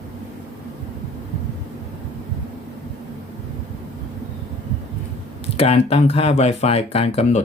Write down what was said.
การตั้งค่า Wi-Fi การกำหนด